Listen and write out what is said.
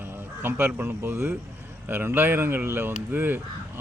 Compare பண்ணும்போது 2000ங்களில் வந்து.